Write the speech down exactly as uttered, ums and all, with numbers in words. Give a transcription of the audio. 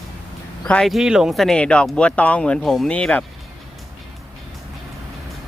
ใครที่หลงเสน่ห์ดอกบัวตองเหมือนผมนี่แบบ